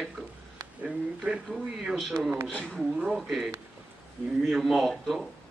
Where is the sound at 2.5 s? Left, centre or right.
Centre.